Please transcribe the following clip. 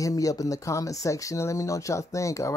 Hit me up in the comment section and let me know what y'all think, all right?